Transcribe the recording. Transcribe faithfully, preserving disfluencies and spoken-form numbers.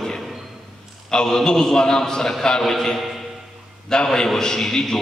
او د دغو ځوانانو سره کار وکړي، دا به یوه شعري.